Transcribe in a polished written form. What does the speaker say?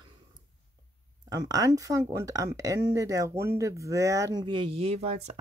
Am Anfang und am Ende der Runde werden wir jeweils